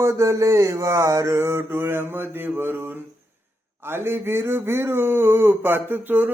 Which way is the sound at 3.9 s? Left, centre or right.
Right.